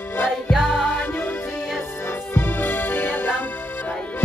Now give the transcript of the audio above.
Lai Jāņu dziesmas uzdziedam, lai.